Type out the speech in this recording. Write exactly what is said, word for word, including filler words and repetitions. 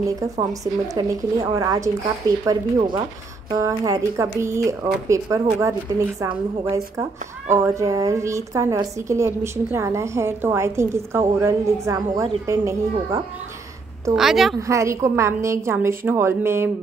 लेकर form submit करने के लिए। और आज इनका पेपर भी होगा, हैरी का भी पेपर होगा, रिटन एग्ज़ाम होगा इसका। और रीत का नर्सरी के लिए एडमिशन कराना है, तो I think इसका ओरल एग्ज़ाम होगा, रिटन नहीं होगा। तो हैरी को मैम ने एग्जामिनेशन हॉल में।